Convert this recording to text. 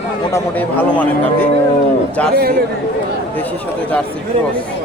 মোটামুটি ভালো মানের গাভী, জার্সি, দেশির সাথে জার্সি ক্রস।